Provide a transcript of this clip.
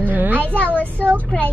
Isaac was so crying.